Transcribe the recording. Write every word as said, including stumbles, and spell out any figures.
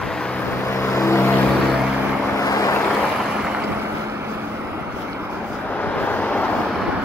(no speech)